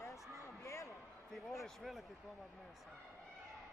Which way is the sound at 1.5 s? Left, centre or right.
Centre.